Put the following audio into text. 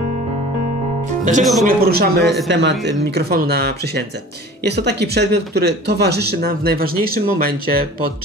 Dlaczego w ogóle poruszamy temat mikrofonu na przysiędze? Jest to taki przedmiot, który towarzyszy nam w najważniejszym momencie.